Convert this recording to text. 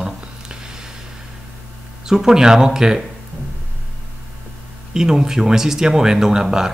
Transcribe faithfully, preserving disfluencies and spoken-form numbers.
Supponiamo che in un fiume si stia muovendo una barca.